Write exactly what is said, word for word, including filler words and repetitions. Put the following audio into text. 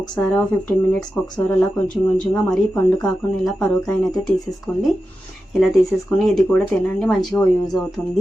ఒకసారి ఫిఫ్టీన్ మినిట్స్కి ఒకసారి అలా కొంచెం కొంచెంగా మరీ పండు కాకుండా ఇలా పరువకాయనైతే తీసేసుకోండి. ఇలా తీసేసుకుని ఇది కూడా తినండి, మంచిగా యూజ్ అవుతుంది.